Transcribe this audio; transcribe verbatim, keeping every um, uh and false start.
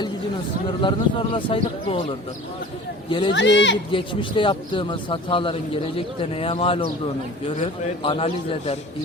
Gücünün sınırlarını zorlasaydık bu olurdu. Geleceğe git, geçmişte yaptığımız hataların gelecekte neye mal olduğunu görür, analiz eder.